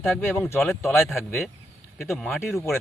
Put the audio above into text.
থাকবে এবং জলের তলায় থাকবে, কিন্তু মাটির উপরে।